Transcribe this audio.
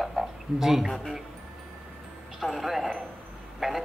जी। जो भी सुन रहे हैं, मैंने।